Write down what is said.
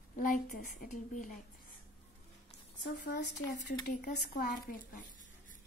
Like this, it will be like this. So first you have to take a square paper.